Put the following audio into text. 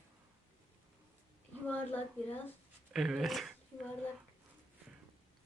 Yuvarlak biraz. Evet. Yuvarlak.